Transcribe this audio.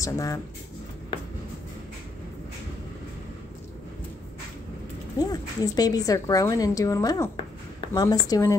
In that. Yeah, these babies are growing and doing well. Mama's doing